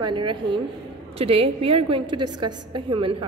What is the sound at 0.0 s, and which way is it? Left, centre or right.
A woman's voice, right.